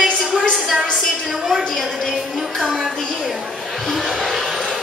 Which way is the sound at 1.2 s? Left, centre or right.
Centre.